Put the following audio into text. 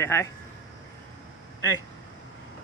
Hi. Hey.